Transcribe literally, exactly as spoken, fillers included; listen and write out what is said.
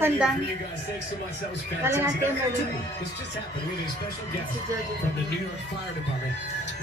Sandan. You guys, thanks so much. That was fantastic. Galing Ate Emily. This just happened. We have a special guest Si Jojo. from the New York Fire Department.